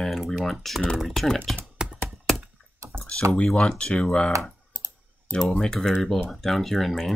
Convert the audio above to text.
And we want to return it. So we want to, we'll make a variable down here in main.